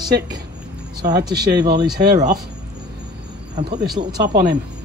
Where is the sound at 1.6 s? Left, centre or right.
Centre.